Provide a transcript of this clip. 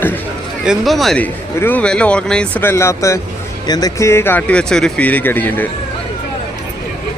എന്തോ മാതിരി ഒരു വെൽ ഓർഗനൈസ്ഡ് അല്ലാത്ത എന്തൊക്കെ കാട്ടി വെച്ച ഒരു ഫീലൊക്കെ അടിക്കുന്നുണ്ട്.